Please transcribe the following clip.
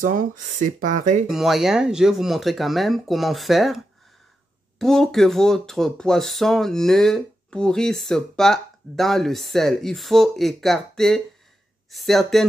Séparés moyen, je vais vous montrer quand même comment faire pour que votre poisson ne pourrisse pas dans le sel. Il faut écarter certaines.